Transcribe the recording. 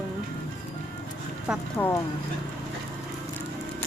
ฟักทอง